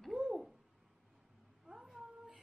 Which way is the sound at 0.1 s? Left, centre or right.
Centre.